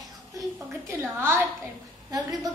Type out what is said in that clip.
உன் பக்கத்தில் ஆறு பேரும்.